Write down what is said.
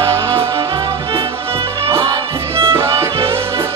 I kiss my girl.